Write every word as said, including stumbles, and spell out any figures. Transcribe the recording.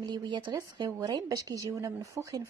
مليويات غير صغيورين باش كيجيونا منفوخين.